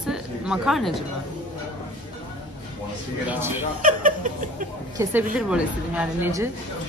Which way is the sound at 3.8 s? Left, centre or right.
Right.